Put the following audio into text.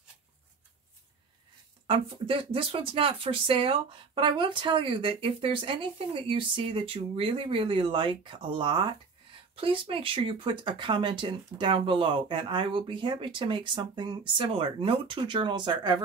This one's not for sale, but I will tell you that if there's anything that you see that you really, really like a lot, please make sure you put a comment in down below, and I will be happy to make something similar. No two journals are ever